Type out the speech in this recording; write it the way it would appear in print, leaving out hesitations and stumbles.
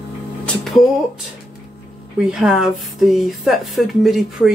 To port, we have the Thetford Midi Pre